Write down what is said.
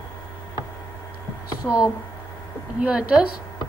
So here it is.